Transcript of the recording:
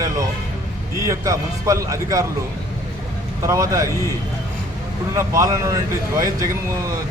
ఈ యొక్క మున్సిపల్ అధికారులు తర్వాత ఈ ఇప్పుడున్న పాలన నుండి వైఎస్.